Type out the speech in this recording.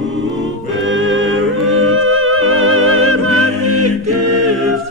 Bear it, and he gives.